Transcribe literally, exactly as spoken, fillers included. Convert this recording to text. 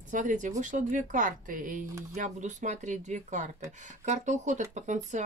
Смотрите, вышло две карты, и я буду смотреть две карты. Карта уход от потенциала.